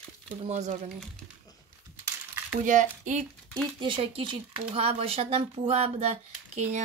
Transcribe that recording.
Tud mozogni. Ugye itt is egy kicsit puhább, vagy hát nem puhább, de kényelmesebb.